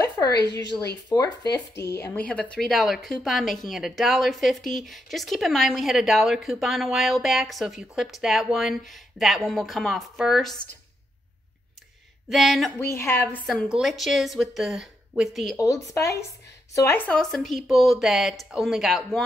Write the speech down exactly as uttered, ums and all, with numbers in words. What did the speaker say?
Swiffer is usually four fifty, and we have a three dollar coupon, making it a dollar fifty. Just keep in mind we had a dollar coupon a while back, so if you clipped that one, that one will come off first. Then we have some glitches with the with the Old Spice. So I saw some people that only got one.